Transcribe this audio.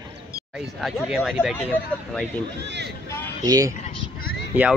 Guys आ चुकी है हमारी बैटिंग अब हमारी टीम की। ये आउट।